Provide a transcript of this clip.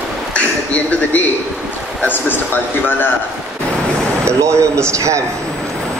At the end of the day, as Mr. Palkhivala, the lawyer must have